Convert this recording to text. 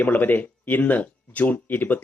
പ്രിയമുള്ളവരെ, ഇന്ന് ജൂൺ